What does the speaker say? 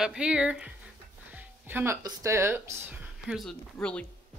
Up here, come up the steps. Here's a really